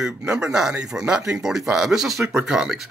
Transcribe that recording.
Number 90 from 1945. This is Super Comics.